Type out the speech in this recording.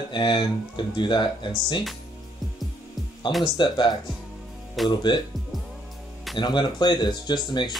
And gonna do that and sync. I'm gonna step back a little bit and I'm gonna play this just to make